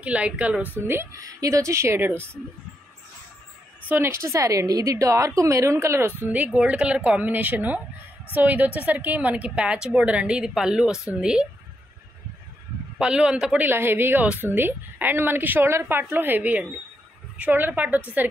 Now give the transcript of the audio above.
Light colour వస్తుంది, ఇది వచ్చి షేడెడ్ వస్తుంది. సో నెక్స్ట్ శారీ అండి, ఇది dark maroon colour వస్తుంది, gold colour combination. So ఇది వచ్చేసరికి మనకి ప్యాచ్ బోర్డర్ అండి. ఇది పళ్ళు వస్తుంది, పళ్ళు అంతా కూడా ఇలా హెవీగా వస్తుంది. అండ్ మనకి షోల్డర్ పార్ట్లో హెవీ అండి. షోల్డర్ పార్ట్ వచ్చేసరికి.